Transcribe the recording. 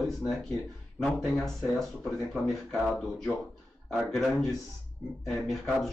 né, que não têm acesso, por exemplo, a grandes mercados.